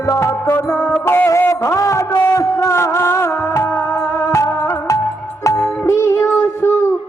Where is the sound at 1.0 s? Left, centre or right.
Left.